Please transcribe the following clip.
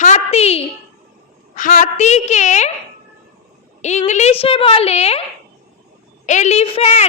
হাতি। হাতিকে ইংলিশে বলে এলিফ্যান্ট।